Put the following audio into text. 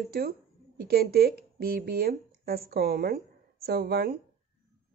To you can take VBM as common. So 1.